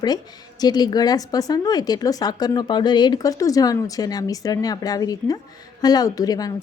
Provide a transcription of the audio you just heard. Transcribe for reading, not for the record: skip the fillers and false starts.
આપણે જેટલી ગળાશ પસંદ હોય તેટલો સાકરનો પાવડર એડ કરતું જવાનું છે અને આ મિશ્રણને આપણે આવી રીતના હલાવતું રહેવાનું.